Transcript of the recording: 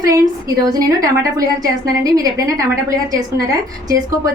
Friends, ఈరోజు నేను టమాటా పులిహోర చేస్తున్నానండి. మీరు ఎప్పుడైనా టమాటా పులిహోర చేసుకున్నారా? చేసుకోకపోతే